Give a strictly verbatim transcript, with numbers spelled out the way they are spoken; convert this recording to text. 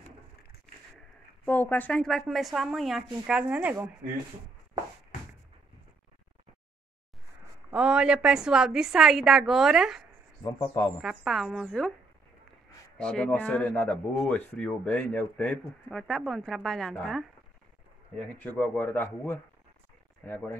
Pouco, acho que a gente vai comer só amanhã aqui em casa, né, negão? Isso. Olha, pessoal, de saída agora. Vamos pra Palma. Pra Palma, viu? Tá dando uma serenada boa, esfriou bem, né, o tempo. Agora tá bom de trabalhar, tá? Tá? E a gente chegou agora da rua. Aí agora a